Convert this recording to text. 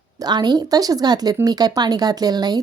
आणि तसेच घातलेत, मी काय पाणी घातलेलं नाही.